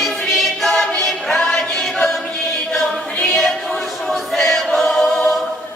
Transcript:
Цвітом і прадідом, дідом гріє душу село.